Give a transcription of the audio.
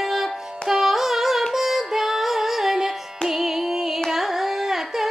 ಕಾಮದಾನ.